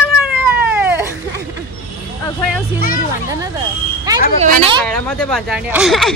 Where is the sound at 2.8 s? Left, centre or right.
Left.